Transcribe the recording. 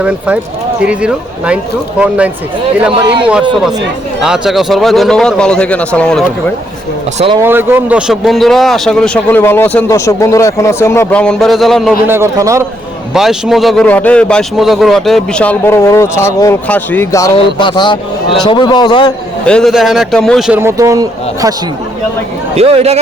753092496, এই number imo WhatsApp আছে। আচ্ছা কাউসার ভাই, ধন্যবাদ, ভালো থাকেন, আসসালামু আলাইকুম। ওকে ভাই। আসসালামু আলাইকুম দর্শক বন্ধুরা, আশা করি সকলে ভালো আছেন। দর্শক বন্ধুরা, এখন আছি আমরা ব্রাহ্মণবাড়িয়া জেলার নবীনগর থানার 22 মৌজা গরু হাটে। এই 22 মৌজা গরু হাটে বিশাল বড় বড় ছাগল, খাসি, গারল, পাঠা সবই পাওয়া যায়। এই যে দেখেন একটা মহিষের মতন খাসি, এটা।